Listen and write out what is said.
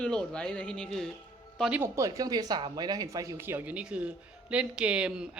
คือโหลดไว้ในที่นี้คือ ตอนที่ผมเปิดเครื่อง PS3 ไว้นะเห็นไฟเขียวๆอยู่นี่คือเล่นเกม